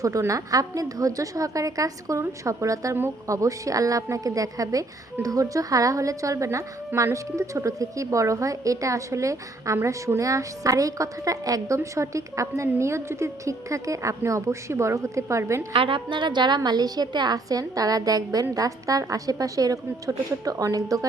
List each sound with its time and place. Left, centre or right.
0.0 s a woman's voice: right
11.8 s a woman's voice: right
16.6 s a woman's voice: right